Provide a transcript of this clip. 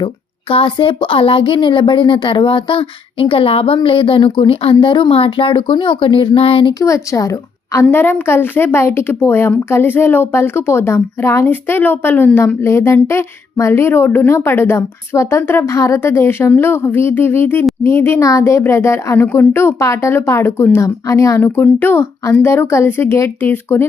కాసేపు అలాగే నిలబడిన తర్వాత ఇంక లాభం లేదనుకుని అందరూ మాట్లాడుకుని ఒక నిర్ణయానికి వచ్చారు. అందరం కలిసే బయటికి పోయాం, కలిసే లోపలికి పోదాం, రానిస్తే లోపలుందాం, లేదంటే మళ్ళీ రోడ్డున పడుదాం. స్వతంత్ర భారతదేశంలో వీధి వీధి నీది నాదే బ్రదర్ అనుకుంటూ పాటలు పాడుకుందాం అని అనుకుంటూ అందరూ కలిసి గేట్ తీసుకుని.